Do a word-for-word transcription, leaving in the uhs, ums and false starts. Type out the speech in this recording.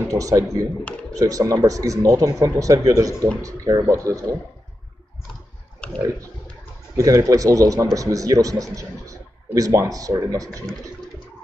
Or side view. So if some numbers is not on front or side view, I just don't care about it at all. Right? We can replace all those numbers with zeros, nothing changes. With ones, sorry, nothing changes.